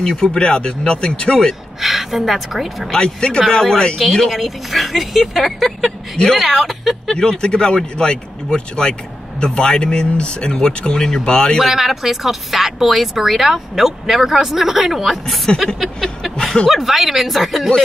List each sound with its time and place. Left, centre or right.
0.0 s speech: centre
1.8 s a woman's voice: centre
2.9 s speech: left
4.2 s speech: centre
7.2 s speech: centre
11.0 s speech: centre
11.2 s speech: left
11.6 s speech: centre
15.6 s a sound: centre
16.7 s speech: centre